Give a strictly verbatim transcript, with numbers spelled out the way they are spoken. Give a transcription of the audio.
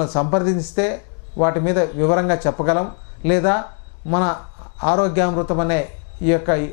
సంప్రదిస్తే వాటి మీద వివరంగా చెప్పగలం. లేదా మన ఆరోగ్యామృతం అనే ఈ యొక్క.